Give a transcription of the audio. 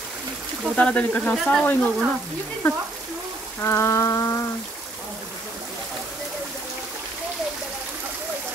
못 알아들으니까 그냥 싸워인 거구나. You can walk through. 아.